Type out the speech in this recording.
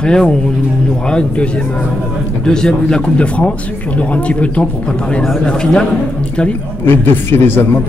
Après, on aura une deuxième la Coupe de France, puis on aura un petit peu de temps pour préparer la finale en Italie. Et défier les Allemands.